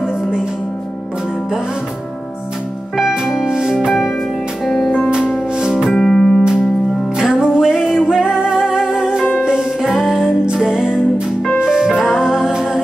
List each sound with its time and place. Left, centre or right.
3.0 s music: centre
4.6 s music: centre
5.6 s music: centre
5.9 s music: centre
7.2 s music: centre
9.8 s music: centre